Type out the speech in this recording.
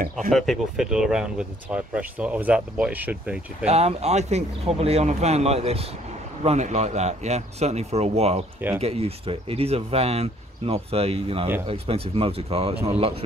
I've heard people fiddle around with the tyre pressure. Or is that what it should be, do you think? I think probably on a van like this, run it like that, yeah, certainly for a while, and get used to it. It is a van, not a, you know, expensive motor car. It's not a luxury.